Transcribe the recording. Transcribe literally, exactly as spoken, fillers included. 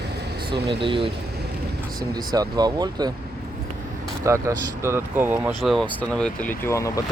В сумі дають сімдесят два вольти. Також додатково можливо встановити літіонну батарею.